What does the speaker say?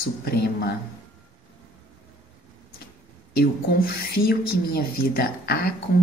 Suprema. Eu confio que minha vida